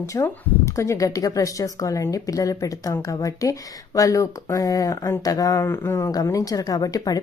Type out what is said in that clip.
కొంచెం గట్టిగా ప్రెస్ చేసుకోవాలండి. పిల్లలు పెడతాం కాబట్టి వాళ్ళు అంతగా గమనించరు కాబట్టి పడి.